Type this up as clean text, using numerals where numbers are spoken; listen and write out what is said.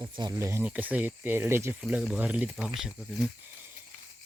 चाललो आहे आणि कसं आहे, तेरड्याची फुलं भरलीत, पाहू शकता तुम्ही.